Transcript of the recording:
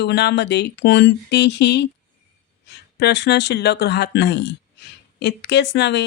जीवनामध्ये कोणतीही प्रश्न शिल्लक राहत नाही. इतकेच नव्हे.